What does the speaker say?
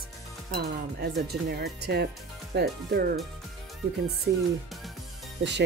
as a generic tip, but there you can see the shape.